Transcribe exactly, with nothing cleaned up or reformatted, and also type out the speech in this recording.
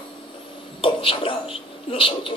Como sabrás, nosotros.